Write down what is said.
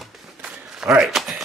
All right.